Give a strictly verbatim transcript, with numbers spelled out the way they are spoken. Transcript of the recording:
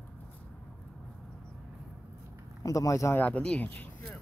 Vamos dar mais uma olhada ali, gente.